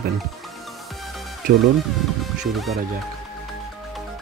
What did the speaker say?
চলুন শুরু করা যাক।